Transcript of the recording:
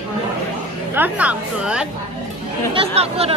That's not good. That's not good.